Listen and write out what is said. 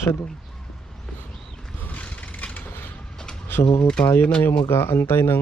Siya doon. So tayo na yung mag-aantay ng